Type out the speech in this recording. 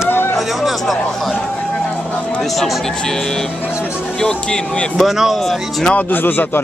Bă, de unde ați luat pahare? De sus. Da, mă, deci e ok, nu e. Bă, n-au adus dozatoare.